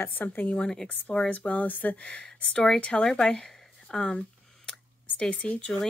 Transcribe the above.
That's something you want to explore, as well as The Storyteller by Stacey Julian.